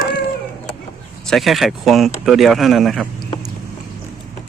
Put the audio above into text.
ใช้แค่ไขควงตัวเดียวเท่านั้นนะครับ